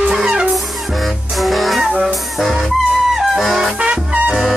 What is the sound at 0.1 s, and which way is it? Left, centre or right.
Music, centre.